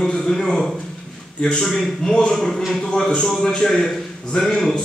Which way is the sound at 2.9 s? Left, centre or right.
Centre.